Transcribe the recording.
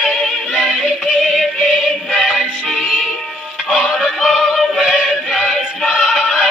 Lay keeping their sheep on a cold winter's night.